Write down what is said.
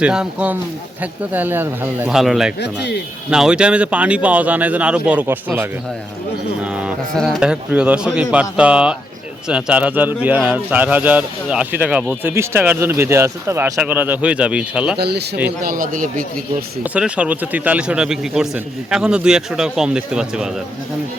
দাম কম থাকতো তাহলে আর ভালো লাগে। ভালো লাগতো না। না, ওই টাইমে যে পানি পাওয়া যায় না, এই জন্য আরো বড় কষ্ট লাগে। হয়। না। তাছাড়া যাই হোক, প্রিয় দর্শক, এই পাটটা 4080 টাকা বলছে, 20 টাকার জন্য বেঁধে আছে, তবে আশা করা যায় হয়ে যাবে ইনশাল্লাহ। 4300 পর্যন্ত আল্লাহ দিলে বিক্রি করছি। বছরের সর্বোচ্চ 4300 টাকা বিক্রি করছেন, এখন তো 200-100 টাকা কম দেখতে পাচ্ছি বাজার। এখন।